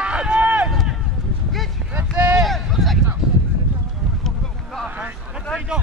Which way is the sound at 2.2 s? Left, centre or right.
Right.